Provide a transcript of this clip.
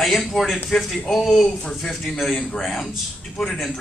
I imported over 50 million grams. To put it in